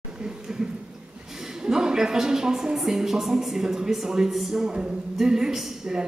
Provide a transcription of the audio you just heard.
Donc, la prochaine chanson, c'est une chanson qui s'est retrouvée sur l'édition Deluxe de la